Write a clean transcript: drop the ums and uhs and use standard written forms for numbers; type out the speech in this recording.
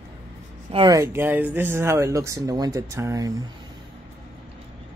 Alright guys, this is how it looks in the winter time.